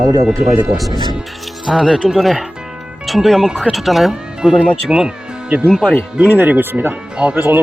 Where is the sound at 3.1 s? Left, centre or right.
Centre.